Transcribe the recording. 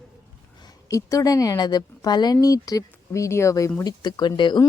இத்துடன் எனது பழனி ட்ரிப் வீடியோவை முடித்துக்கொண்டு.